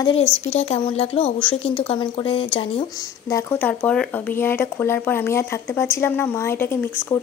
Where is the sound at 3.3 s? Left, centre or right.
Centre.